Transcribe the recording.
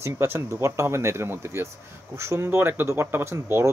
পাচ্ছেন, দুপাট্টা হবে নেটের মধ্যে ভিউয়ার্স। খুব সুন্দর একটা দোপাট্টা পাচ্ছেন, বড়।